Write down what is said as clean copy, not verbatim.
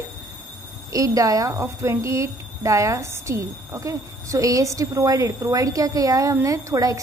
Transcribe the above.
8 dia of 28 dia steel. Okay, so AST provided, provide क्या किया है हमने, थोड़ा।